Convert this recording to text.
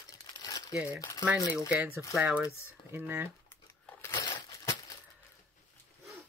Yeah, mainly organza flowers in there.